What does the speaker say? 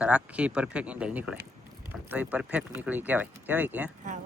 આખી પરફેક્ટ ઈંડલ નીકળે, પણ તોય પરફેક્ટ નીકળી કહેવાય કે. હા.